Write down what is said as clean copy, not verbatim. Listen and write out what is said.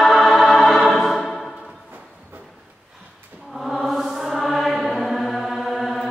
Of silence.